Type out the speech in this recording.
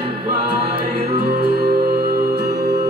Vayu.